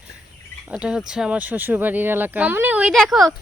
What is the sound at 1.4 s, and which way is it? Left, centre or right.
Speech, right.